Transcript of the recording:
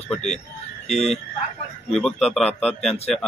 पटे हे विभक्तात राहतात. त्यांचे.